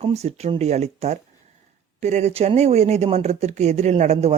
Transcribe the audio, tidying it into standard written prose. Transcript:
சிற்றுண்டி அளித்தார். பிறகு சென்னை உயர்நீதிமன்றத்திற்கு எதிரில் நடந்து